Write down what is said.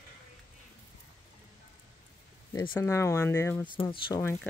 There's another one there, but it's not showing.